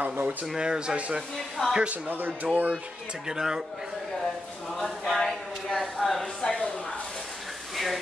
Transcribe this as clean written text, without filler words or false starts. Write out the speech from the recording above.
I don't know what's in there, as I say. Here's another door to get out.